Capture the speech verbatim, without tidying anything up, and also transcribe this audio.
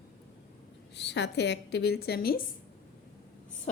সাথে এক টেবিল চামচ।